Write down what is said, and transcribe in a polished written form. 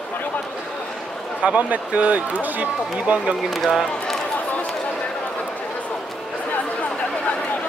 4번 매트 62번 경기입니다.